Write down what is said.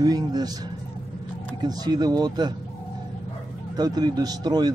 Doing this, you can see the water totally destroy.